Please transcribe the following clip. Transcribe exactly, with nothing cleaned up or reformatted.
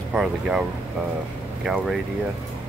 Part of the Gal, uh, Calradia.